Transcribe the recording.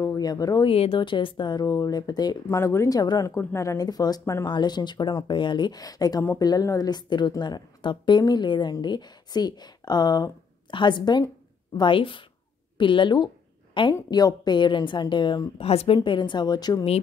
ఎవరో ఏదో చేస్తారు, లేకపోతే మన గురించి ఎవరో అనుకుంటున్నారు అనేది ఫస్ట్ మనం ఆలోచించుకోవడం ఆపేయాలి. లైక్ అమ్మో పిల్లల్ని వదిలేసి తిరుగుతున్నారు, తప్పేమీ లేదండి. C, husband, wife, పిల్లలు and your parents, అంటే హస్బెండ్ పేరెంట్స్ అవ్వచ్చు, మీ